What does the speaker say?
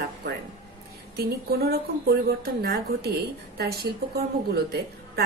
লাভ করেন। তিনি কোনো রকম পরিবর্তন না ঘটিয়েই তার শিল্পকর্মগুলোতে।